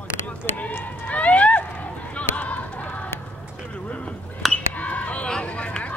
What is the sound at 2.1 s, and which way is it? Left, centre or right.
Run, left.